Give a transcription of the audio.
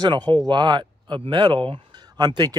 Isn't a whole lot of metal. I'm thinking